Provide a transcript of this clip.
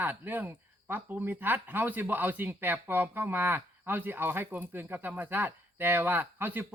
ติเรื่องปรับภูมิทัศน์เฮาสิบ่เอาสิ่งแปลกปลอมเข้ามาเฮาสิเอาให้กลมกลืนกับธรรมชาติ แต่ว่าเฮาสิ